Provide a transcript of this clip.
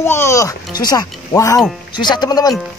Wah, susah. Wow, susah teman-teman.